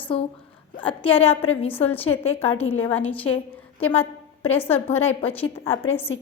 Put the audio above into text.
અત્યારે આપણે વિસલ છે તે કાઢી લેવાની છે. તેમાં પ્રેશર ભરાય પછી જ આપણે.